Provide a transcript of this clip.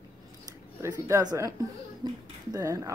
But if he doesn't, then I